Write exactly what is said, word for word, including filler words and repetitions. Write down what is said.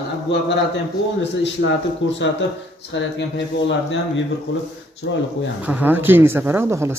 Bu apparatni ham полностью ishlatib, ko'rsatib, chiqarayotgan paypoqlarni ham выбор qilib, chiroyli qo'yamiz. Ha ha, keyingi safar, xudo xohlasa.